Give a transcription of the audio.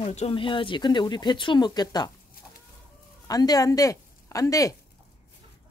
좀 해야지. 근데 우리 배추 먹겠다. 안 돼, 안 돼, 안 돼.